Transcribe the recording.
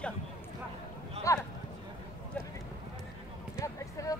Extérieur.